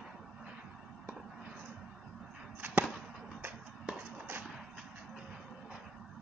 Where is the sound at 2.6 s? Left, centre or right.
Right.